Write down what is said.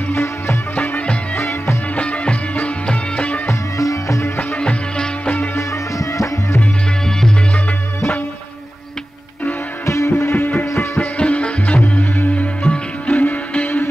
(no speech)